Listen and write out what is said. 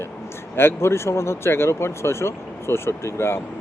এক ভরি সমান হচ্ছে 11.664 গ্রাম।